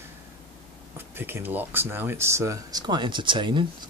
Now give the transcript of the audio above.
Of picking locks now. It's quite entertaining. It's